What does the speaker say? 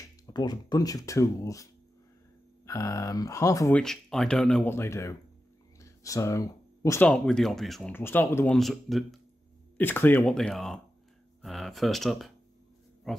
I bought a bunch of tools, half of which I don't know what they do. So we'll start with the obvious ones. We'll start with the ones that it's clear what they are. First up, rather